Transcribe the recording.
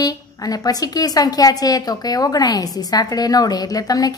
અને પછી કઈ સંખ્યા છે? તો કે 79, સાતડે નવડે, એટલે તમને.